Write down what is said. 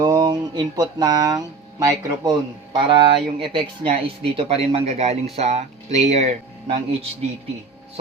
Yung input ng microphone para yung effects niya is dito pa rin manggagaling sa player ng HDT.